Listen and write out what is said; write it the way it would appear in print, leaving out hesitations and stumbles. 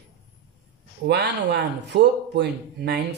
114.9।